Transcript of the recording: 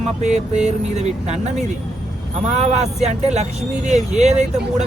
పేరు మీద పెట్టిన అన్నం ఇది. అమావాస్య అంటే లక్ష్మీదేవి. ఏదైతే మూఢ.